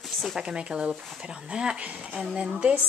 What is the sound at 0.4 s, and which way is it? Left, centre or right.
A woman's voice, centre.